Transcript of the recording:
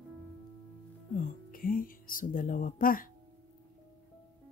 Okay, so dalawa pa.